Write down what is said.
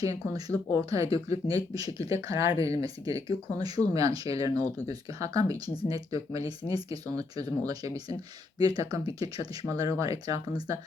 Şeyin konuşulup ortaya dökülüp net bir şekilde karar verilmesi gerekiyor. Konuşulmayan şeylerin olduğu gözüküyor. Hakan Bey, içinizi net dökmelisiniz ki sonuç çözüme ulaşabilsin. Bir takım fikir çatışmaları var etrafınızda.